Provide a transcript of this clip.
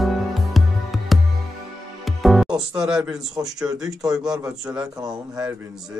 Dostlar, hər birinizi xoş gördük. Toyuqlar və Cücələr kanalının hər birinizi.